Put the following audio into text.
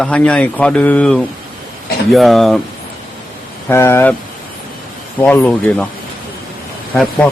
ဟါညါအံၤခီဒုး ယဟဲပီၢ်လိၤက့ၤနီၤ, ဟဲပီၢ်